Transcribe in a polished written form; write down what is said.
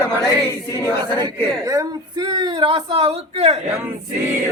Malai சீனிவாசனுக்கு. MC ராசாவுக்கு. MC.